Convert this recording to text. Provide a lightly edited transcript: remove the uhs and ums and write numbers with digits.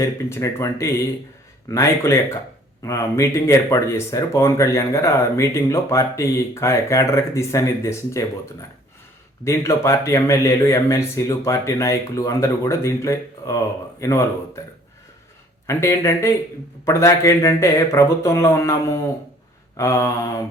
చేర్పించినటువంటి నాయకుల యొక్క మీటింగ్ ఏర్పాటు చేశారు పవన్ కళ్యాణ్ గారు. ఆ మీటింగ్లో పార్టీ కేడర్కి దిశానిర్దేశం చేయబోతున్నారు. దీంట్లో పార్టీ ఎమ్మెల్యేలు, ఎమ్మెల్సీలు, పార్టీ నాయకులు అందరూ కూడా దీంట్లో ఇన్వాల్వ్ అవుతారు. అంటే ఏంటంటే ఇప్పటిదాకా ఏంటంటే ప్రభుత్వంలో ఉన్నాము,